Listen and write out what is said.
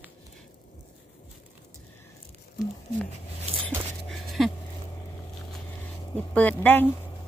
อย่าเปิดแดง